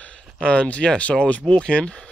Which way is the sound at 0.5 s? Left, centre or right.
Left.